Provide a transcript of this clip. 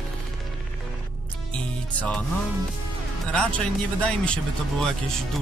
I co? No, raczej nie wydaje mi się, by to było jakieś